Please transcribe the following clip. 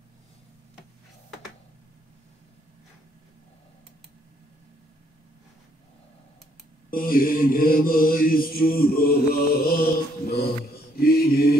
Небо из чужого окна и не.